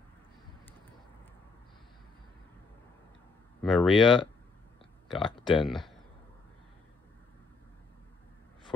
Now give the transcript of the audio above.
Maria Gakdeng.